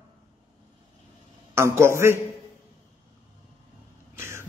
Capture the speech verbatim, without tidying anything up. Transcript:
En corvée.